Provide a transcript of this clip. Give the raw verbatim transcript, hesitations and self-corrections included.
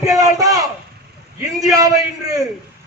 தான் இந்தியாவை இன்று.